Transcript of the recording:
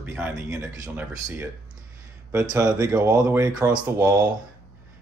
Behind the unit because you'll never see it. But they go all the way across the wall.